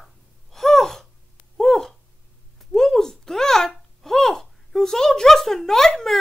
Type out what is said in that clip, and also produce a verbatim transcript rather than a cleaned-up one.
Oh, oh, what was that? Oh, it was all just a nightmare.